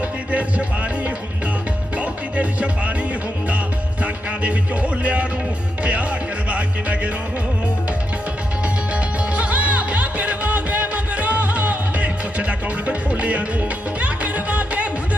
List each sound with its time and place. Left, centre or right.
0.3 s music: right
2.0 s music: right
4.0 s speech: right
5.8 s music: right
8.6 s music: right